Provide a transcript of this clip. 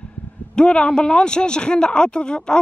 Door de ambulance en zich in de auto.